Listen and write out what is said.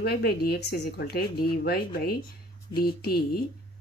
Dy by dx is equal to dy by dt.